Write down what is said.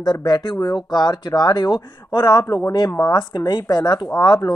अंदर बैठे हुए हो, कार चला रहे हो और आप लोगों ने मास्क नहीं पहना तो आप लोगों।